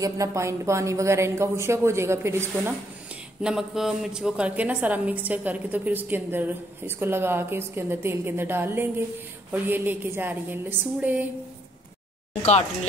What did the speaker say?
अपना पानी वगैरह इनका खुश्क हो जाएगा। फिर इसको ना नमक मिर्च वो करके ना सारा मिक्सचर करके तो फिर उसके अंदर इसको लगा के उसके अंदर तेल के अंदर डाल लेंगे। और ये लेके जा रही है लसूड़े। काटने।